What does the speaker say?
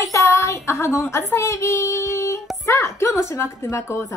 いたい、アハゴンあずさやいびー。さあ、今日の島くとま講座。